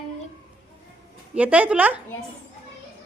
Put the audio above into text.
येत आहे तुला? येस.